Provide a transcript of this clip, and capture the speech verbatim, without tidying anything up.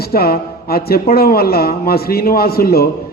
ఆ చెప్పడం వల్ల మా శ్రీనివాసుల్లో.